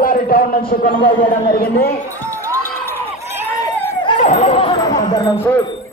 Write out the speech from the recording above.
Ballari town నుంచి కొనుగోలు చేయడం జరిగింది. నుంచి.